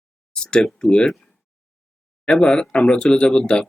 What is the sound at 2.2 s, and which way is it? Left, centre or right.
Speech, centre.